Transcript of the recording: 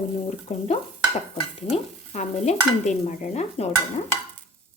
ಹುರ್ಕೊಂಡು ತಕ್ಕೊತೀನಿ. ಆಮೇಲೆ ಮುಂದೇನು ಮಾಡೋಣ ನೋಡೋಣ.